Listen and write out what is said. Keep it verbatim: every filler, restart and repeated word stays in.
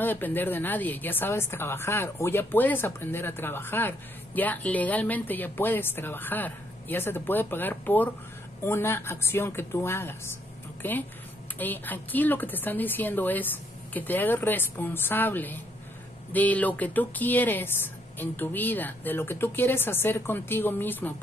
Depender de nadie, ya sabes trabajar o ya puedes aprender a trabajar, ya legalmente ya puedes trabajar, ya se te puede pagar por una acción que tú hagas, ¿ok? Eh, aquí lo que te están diciendo es que te hagas responsable de lo que tú quieres en tu vida, de lo que tú quieres hacer contigo mismo.